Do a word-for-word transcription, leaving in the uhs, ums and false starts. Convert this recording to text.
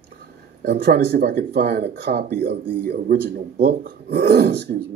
I'm trying to see if I can find a copy of the original book. Excuse me.